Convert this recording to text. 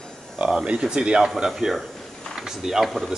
And you can see the output up here. This is the output of the